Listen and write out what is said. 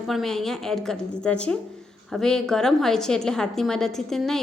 પણ મેં અહીંયા એડ કરી દીધા છે. હવે ગરમ હોય છે એટલે હાથની મદદથી તે નહીં.